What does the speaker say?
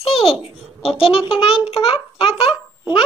6। 18 के 9 के बाद क्या आता है?